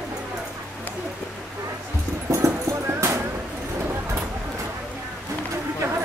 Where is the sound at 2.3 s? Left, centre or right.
Right.